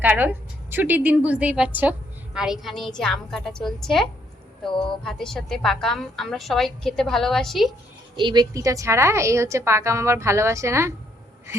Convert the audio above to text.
কারণ ছুটির দিন বুঝতেই পারছো। আর এখানে এই যে আম কাটা চলছে, তো ভাতের সাথে পাকা আম আমরা সবাই খেতে ভালোবাসি, এই ব্যক্তিটা ছাড়া। এই হচ্ছে পাকা আম আবার ভালোবাসে না।